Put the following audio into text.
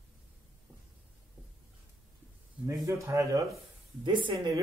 Myxothiazol, this inhibits